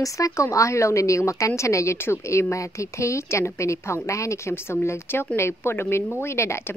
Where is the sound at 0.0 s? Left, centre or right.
Left.